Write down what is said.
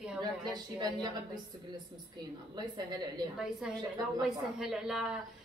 قالت لها الشيبانيه غدوز تجلس مسكينه، الله يسهل عليها. الله يسهل عليها والله يسهل على.